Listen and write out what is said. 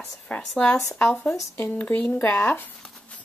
Sassafras Lass Alphas in green grass.